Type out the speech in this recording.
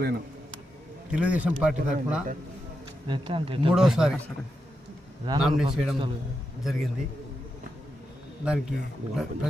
Telugu Desam party తరఫున మూడోసారి nominate చేయడం జరిగింది. దానికి.